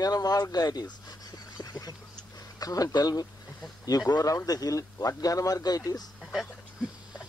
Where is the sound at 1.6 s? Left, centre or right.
Left.